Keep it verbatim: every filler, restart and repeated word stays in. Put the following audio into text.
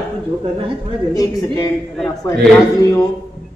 जो करना है थोड़ा जल्दी एक सेकेंड, अगर आपको एतराज नहीं हो।